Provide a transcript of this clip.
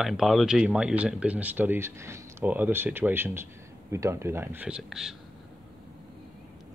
In biology, you might use it in business studies or other situations. We don't do that in physics.